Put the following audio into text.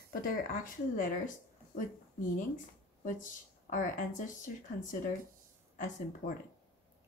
But they're actually letters with meanings which our ancestors considered as important.